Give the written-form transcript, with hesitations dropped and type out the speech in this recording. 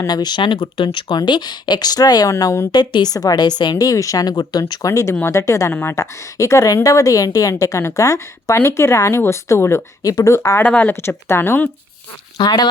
అన్న విషయాన్ని గుర్తుంచుకోండి. ఎక్స్ట్రా ఏమన్నా ఉంటే తీసి పడేసేయండి. ఈ విషయాన్ని గుర్తుంచుకోండి. ఇది మొదటిదనమాట. ఇక రెండవది ఏంటి అంటే కనుక పనికి రాని వస్తువులు. ఇప్పుడు ఆడవాళ్ళకి చెప్తాను.